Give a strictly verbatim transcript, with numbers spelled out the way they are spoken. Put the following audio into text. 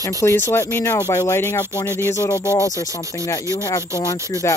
And please let me know by lighting up one of these little balls or something that you have gone through that.